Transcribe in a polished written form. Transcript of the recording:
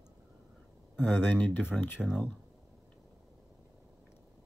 They need different channel.